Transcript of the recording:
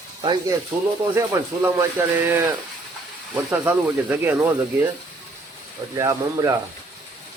કારણ કે ચૂલો તો છે, પણ ચૂલામાં અત્યારે વરસાદ ચાલુ હોય છે, જગ્યા ન જગ્યે. એટલે આ મમરા.